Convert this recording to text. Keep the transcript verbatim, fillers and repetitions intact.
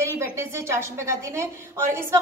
Wednesday चारशंबे का दिन है और इस वक्त।